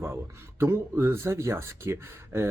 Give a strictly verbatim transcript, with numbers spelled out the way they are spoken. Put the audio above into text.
Тому е, зав'язки.